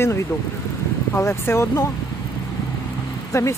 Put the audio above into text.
Йду. Але все одно замість.